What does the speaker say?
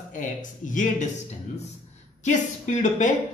x ये distance किस speed पे?